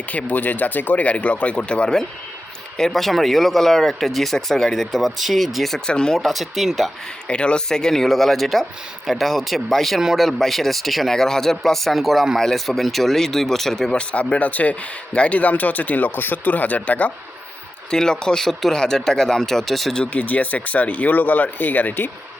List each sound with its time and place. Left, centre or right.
0.1 s speech: left; by 2.0 s centre
2.7 s speech: centre
5.8 s speech: centre
6.2 s speech: centre
7.3 s speech: left
14.0 s speech: left
17.9 s speech: centre
20.1 s speech: left